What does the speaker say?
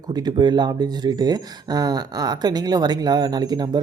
கூட்டிகிட்டு போயிடலாம் அப்படின்னு சொல்லிட்டு, அக்கா நீங்களும் வரீங்களா நாளைக்கு நம்ம?